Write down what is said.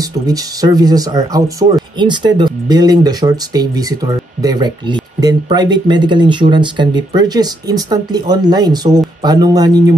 To which services are outsourced instead of billing the short stay visitor directly. Then private medical insurance can be purchased instantly online. So paano nga ninyo